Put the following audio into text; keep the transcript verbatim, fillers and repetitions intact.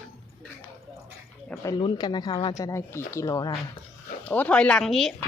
เดี๋ยวไปลุ้นกันนะคะ ว่าจะได้กี่กิโลนะ โอ้ถอยหลังนี้